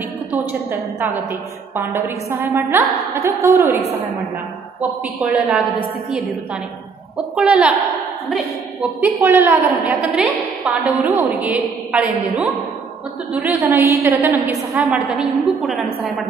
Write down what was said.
ದಿಕ್ಕು ತೋಚಂತಾಗತ್ತೆ. ಪಾಂಡವರಿಗೆ ಸಹಾಯ ಮಾಡಲಾ ಅಥವಾ ಕೌರವರಿಗೆ ಸಹಾಯ ಮಾಡಲಾ? ಒಪ್ಪಿಕೊಳ್ಳಲಾಗದ ಸ್ಥಿತಿಯಲ್ಲಿರುತ್ತಾನೆ. ಒಪ್ಕೊಳ್ಳಲ್ಲ ಅಂದರೆ ಒಪ್ಪಿಕೊಳ್ಳಲಾಗದ, ಯಾಕಂದರೆ ಪಾಂಡವರು ಅವರಿಗೆ ಅಳೆಯಂದಿರು ಮತ್ತು ದುರ್ಯೋಧನ ಈ ಥರದ ನಮಗೆ ಸಹಾಯ ಮಾಡ್ತಾನೆ, ಇವನಿಗೂ ಕೂಡ ನಾನು ಸಹಾಯ ಮಾಡಬೇಕು.